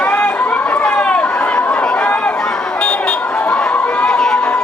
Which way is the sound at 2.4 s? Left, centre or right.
Centre.